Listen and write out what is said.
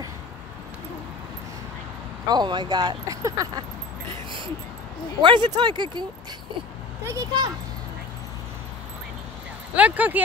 Oh my God. Where's the toy, Cookie? Cookie, come. Look, Cookie.